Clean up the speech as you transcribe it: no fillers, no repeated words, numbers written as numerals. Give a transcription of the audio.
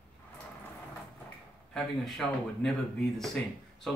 Having a shower would never be the same. So.